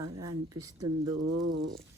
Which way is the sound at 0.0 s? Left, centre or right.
Right.